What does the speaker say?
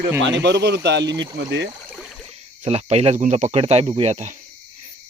पाणी बरोबर होता लिमिट मध्ये. चला, पहिलाच गुंजा पकडताय, बघूया आता.